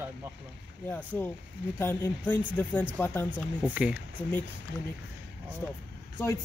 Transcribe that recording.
Yeah, so you can imprint different patterns on it to make unique stuff. So it's